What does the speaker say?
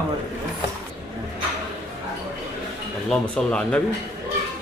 اللهم صل على النبي.